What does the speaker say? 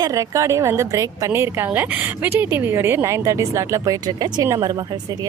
ரெக்கார்டே வந்து பிரேக் பண்ணியிருக்காங்க. விஜய் டிவியோடைய 9:30 ஸ்லாட்டில் போயிட்டுருக்க சின்ன மருமகள் சீரியல்.